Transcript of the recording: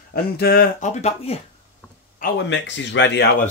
And I'll be back with you. Our mix is ready, our